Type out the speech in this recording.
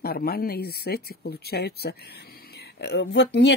Нормально из этих получаются. Вот.